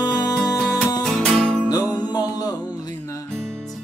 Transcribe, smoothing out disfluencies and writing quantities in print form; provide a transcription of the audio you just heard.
No more lonely nights.